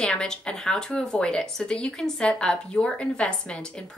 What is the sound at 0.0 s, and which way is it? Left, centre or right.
A woman's voice, centre.